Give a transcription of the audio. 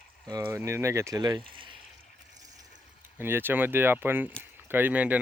निर्णय घेतलेला आहे. आणि याच्यामध्ये आपण काही मेंढ्या.